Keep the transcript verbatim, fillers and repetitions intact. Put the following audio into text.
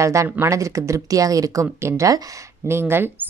தான் மனதிற்கு திருப்தியாக இருக்கும் என்றால் நீங்கள்.